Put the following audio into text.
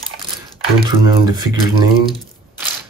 Don't remember the figure's name.